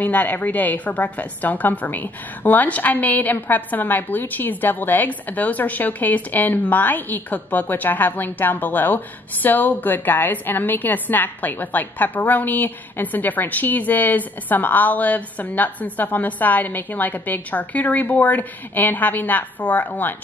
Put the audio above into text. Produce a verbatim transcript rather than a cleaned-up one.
That every day for breakfast. Don't come for me. Lunch, I made and prepped some of my blue cheese deviled eggs. Those are showcased in my e-cookbook, which I have linked down below. So good, guys. And I'm making a snack plate with like pepperoni and some different cheeses, some olives, some nuts and stuff on the side, and making like a big charcuterie board and having that for lunch.